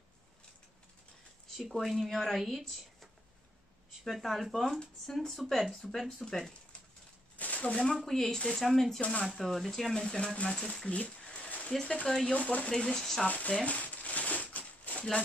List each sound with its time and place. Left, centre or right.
1.6 s speech: centre
7.3 s a sound: left
7.6 s speech: centre
9.9 s speech: centre
11.4 s a sound: left
11.8 s speech: centre
12.7 s speech: centre
13.3 s speech: left
13.7 s a sound: left